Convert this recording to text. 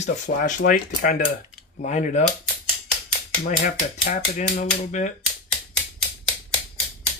A flashlight to kind of line it up. You might have to tap it in a little bit.